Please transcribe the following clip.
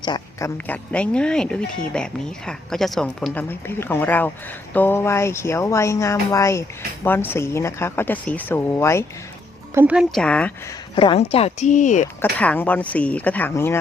จะกำจัดได้ง่ายด้วยวิธีแบบนี้ค่ะ ก็จะส่งผลทำให้พืชของเราโตไวเขียวไวงามไวบอนสีนะคะ ก็จะสีสวย เพื่อนๆจ๋าหลังจากที่กระถางบอนสีกระถางนี้นะ